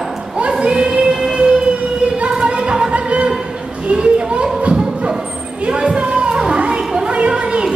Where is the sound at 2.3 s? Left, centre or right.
Right.